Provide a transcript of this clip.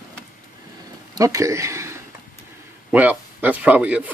Okay. Well, that's probably it.